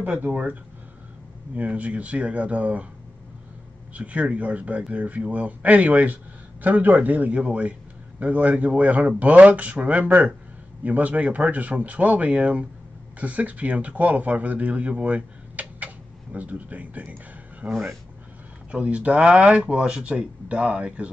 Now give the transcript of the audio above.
Back to work. Yeah, as you can see, I got security guards back there, if you will. Anyways, time to do our daily giveaway. I'm going to go ahead and give away $100. Remember, you must make a purchase from 12 a.m. to 6 p.m. to qualify for the daily giveaway. Let's do the dang thing. All right. So these die. Well, I should say die, because